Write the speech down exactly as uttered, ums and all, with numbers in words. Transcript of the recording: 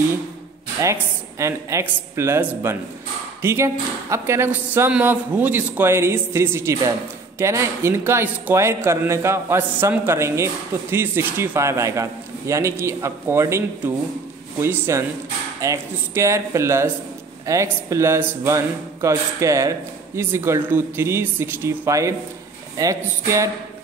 X and x plus one, ठीक है। अब कह रहे हैं sum of whose square is three sixty five, कह रहे हैं इनका स्क्वायर करने का और सम करेंगे तो three sixty five आएगा, यानी कि according to question x square plus x plus one का square is equal to three sixty five, x square।